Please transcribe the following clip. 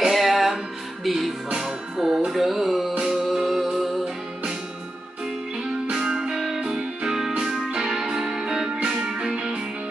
Em đi vào cô đơn.